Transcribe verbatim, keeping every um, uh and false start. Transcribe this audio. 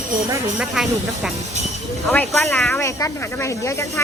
โอ้มาหนุนมาถ่ายรูปน้ำกัน เอาไว้ก้อนลาเอาไว้ก้อนหันเอาไว้เดี๋ยวจังถ่าย.